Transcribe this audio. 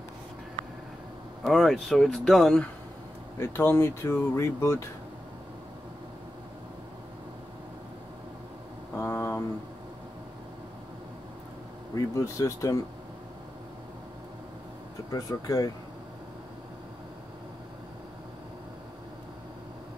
Alright, so it's done. It told me to reboot. Reboot system. To press OK.